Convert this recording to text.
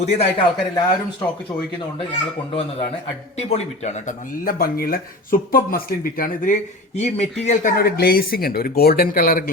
പുതിയതായിട്ട് ആൾക്കാരെല്ലാവരും സ്റ്റോക്ക് ചോദിക്കുന്നതുകൊണ്ട് ഞങ്ങൾ കൊണ്ടുവന്നതാണ്. അടിപൊളി ബിറ്റാണ് കേട്ടോ. നല്ല ഭംഗിയുള്ള സൂപ്പർ മസ്ലിൻ ബിറ്റാണ്. ഇതിൽ ഈ മെറ്റീരിയൽ തന്നെ ഒരു ഗ്ലേസിംഗ് ഉണ്ട്, ഒരു ഗോൾഡൻ കളർ.